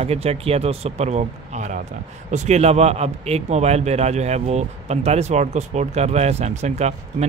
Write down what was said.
के चेक किया तो सुपर वूक आ रहा था। उसके अलावा अब एक मोबाइल मेरा जो है वो 45 वाट को सपोर्ट कर रहा है सैमसंग का। तो मैंने।